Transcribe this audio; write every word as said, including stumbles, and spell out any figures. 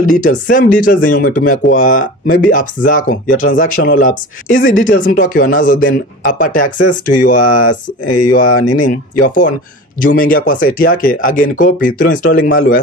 Details, same details zenye umetumia kwa maybe apps zako, your transactional apps. Hizi details mtu akiwa nazo, then apate access to your, your nini, your phone, juu umeingia kwa site yake, again copy through installing malware.